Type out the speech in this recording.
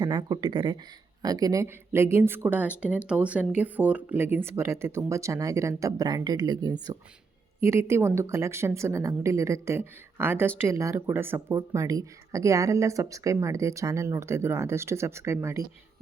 ಚೆನ್ನಾಗಿ ಕೊಟ್ಟಿದ್ದಾರೆ. ಹಾಗೆಯೇ ಲೆಗಿನ್ಸ್ ಕೂಡ ಅಷ್ಟೇ, 1000ಗೆ 4 ಲೆಗಿನ್ಸ್ ಬರುತ್ತೆ. ತುಂಬ ಚೆನ್ನಾಗಿರೋಂಥ ಬ್ರ್ಯಾಂಡೆಡ್ ಲೆಗಿನ್ಸು. ಈ ರೀತಿ ಒಂದು ಕಲೆಕ್ಷನ್ಸು ನನ್ನ ಅಂಗಡೀಲಿರುತ್ತೆ. ಆದಷ್ಟು ಎಲ್ಲರೂ ಕೂಡ ಸಪೋರ್ಟ್ ಮಾಡಿ. ಹಾಗೆ ಯಾರೆಲ್ಲ ಸಬ್ಸ್ಕ್ರೈಬ್ ಮಾಡದೆ ಚಾನಲ್ ನೋಡ್ತಾಯಿದ್ರು, ಆದಷ್ಟು ಸಬ್ಸ್ಕ್ರೈಬ್ ಮಾಡಿ.